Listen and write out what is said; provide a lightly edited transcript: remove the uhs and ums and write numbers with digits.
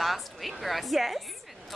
Last week where I saw you and